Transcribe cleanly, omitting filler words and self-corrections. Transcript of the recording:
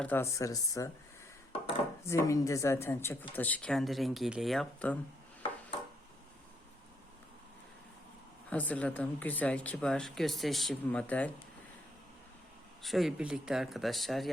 Hardal sarısı. Zeminde zaten çakıl taşı kendi rengiyle yaptım. Hazırladım. Güzel, kibar, gösterişli bir model. Şöyle birlikte arkadaşlar.